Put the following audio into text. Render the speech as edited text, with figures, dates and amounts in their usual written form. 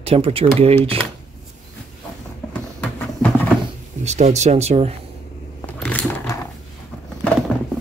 Temperature gauge, the stud sensor.